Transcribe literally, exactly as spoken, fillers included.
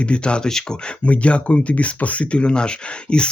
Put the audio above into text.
Тобі, таточко, ми дякуємо Тобі, Спасителю наш.